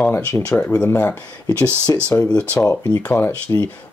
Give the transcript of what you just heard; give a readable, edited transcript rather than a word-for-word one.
Can't actually interact with the map. It just sits over the top and you can't actually